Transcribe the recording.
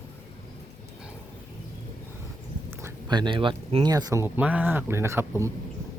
ภายในวัดเงียบสงบมากเลยนะครับผม